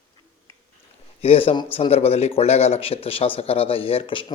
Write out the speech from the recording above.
ಇದೇ ಸಂದರ್ಭದಲ್ಲಿ ಕೊಳ್ಳೇಗಾಲ ಕ್ಷೇತ್ರ ಶಾಸಕರಾದ ಎ.ಆರ್. ಕೃಷ್ಣ.